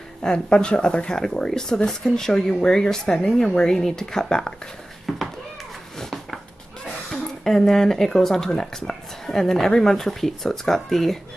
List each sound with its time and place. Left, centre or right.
0.2 s speech: centre
5.1 s speech: centre
5.9 s a sound: centre
7.1 s speech: centre